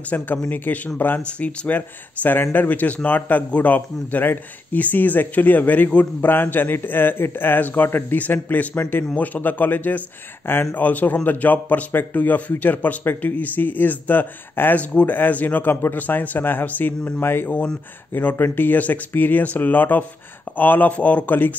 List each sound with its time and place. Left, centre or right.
0.1 s a man's voice: left
6.2 s a man's voice: left
17.2 s a man's voice: left